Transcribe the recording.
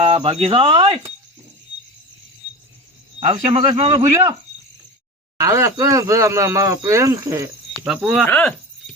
ભાગી જાય. આવશે મગજમાં હવે ભૂલ્યો. હવે કોણ ભલા, મારો પ્રેમ છે. બાપુ. હા.